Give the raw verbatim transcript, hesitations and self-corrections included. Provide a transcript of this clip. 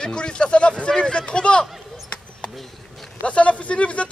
Les coulisses, Lassana Fousseni, vous êtes trop bas. Lassana Fousseni, vous êtes